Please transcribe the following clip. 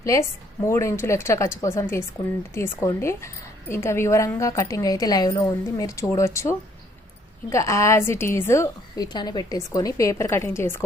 Plus 3 ఇంచులు extra ఖర్చు కోసం తీసుకోండి. ఇంకా వివరంగా కటింగ్ అయితే లైవ్లో ఉంది, మీరు చూడొచ్చు. ఇంకా as it is ఇట్లానే పెట్టేసుకొని పేపర్ కటింగ్ చేసుకో.